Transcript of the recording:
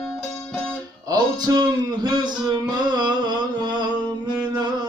Altın hızma.